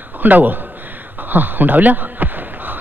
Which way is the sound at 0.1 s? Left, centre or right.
Right.